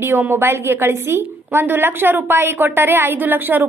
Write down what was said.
ಮೊಬೈಲ್ಗೆ ಕಳಿಸಿ 1 ಲಕ್ಷ ರೂಪಾಯಿ ಕೊಟ್ಟರೆ 5 ಲಕ್ಷ.